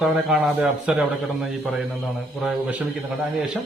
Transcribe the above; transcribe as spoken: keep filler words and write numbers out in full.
ഭർത്താവിനെ കാണാതെ അപ്സര അവിടെ കിടന്ന് ഈ പറയുന്ന എന്താണ് കുറെ വിഷമിക്കുന്ന കണ്ട അതിനുശേഷം.